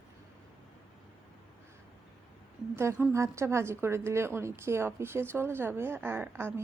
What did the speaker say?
তো এখন ভাতটা ভাজি করে দিলে উনি খেয়ে অফিসে চলে যাবে, আর আমি